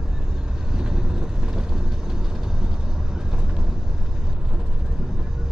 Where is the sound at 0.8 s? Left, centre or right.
Centre.